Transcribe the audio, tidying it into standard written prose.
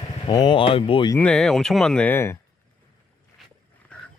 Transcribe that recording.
아, 뭐 있네. 엄청 많네.